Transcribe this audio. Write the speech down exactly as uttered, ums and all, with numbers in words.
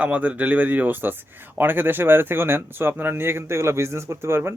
আমাদের ডেলিভারি ব্যবস্থা আছে। অনেকে দেশের বাইরে থেকেও নেন, সো আপনারা নিয়ে কিন্তু এগুলো বিজনেস করতে পারবেন।